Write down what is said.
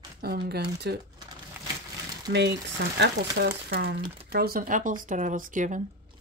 I'm going to make some applesauce from frozen apples that I was given.